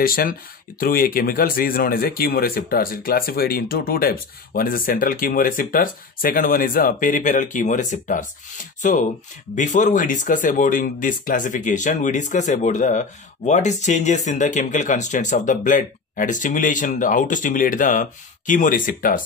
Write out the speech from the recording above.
Through a chemicals is known as a chemoreceptors. It classified into two types. One is the central chemoreceptors, second one is a peripheral chemoreceptors. So before we discuss about in this classification, we discuss about the what is changes in the chemical constituents of the blood and stimulation, how to stimulate the chemoreceptors.